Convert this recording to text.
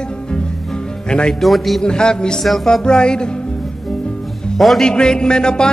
And I don't even have myself a bride. All the great men upon